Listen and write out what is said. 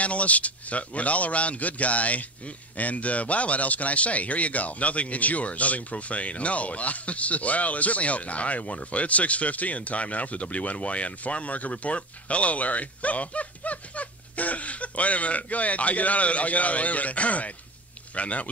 Analyst and all-around good guy. And, well, what else can I say? Here you go. Nothing. It's yours. Nothing profane. No. Well, certainly hope not. Wonderful. It's 6:50 and time now for the WNYN Farm Market Report. Hello, Larry. Oh. Wait a minute. Go ahead. I get out of it. I get out of it. Wait a minute. All right. And that was.